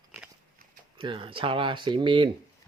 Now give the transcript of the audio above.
ชาวราศีมีน